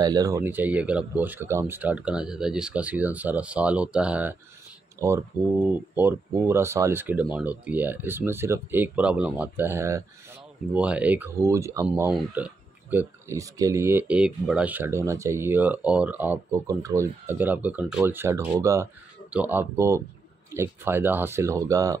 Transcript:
Broiler होनी चाहिए अगर आप गोश्त का काम स्टार्ट करना चाहते हैं, जिसका सीज़न सारा साल होता है और पूरा साल इसकी डिमांड होती है। इसमें सिर्फ एक प्रॉब्लम आता है, वो है एक ह्यूज अमाउंट। इसके लिए एक बड़ा शेड होना चाहिए और आपको कंट्रोल, अगर आपका कंट्रोल शेड होगा तो आपको एक फ़ायदा हासिल होगा।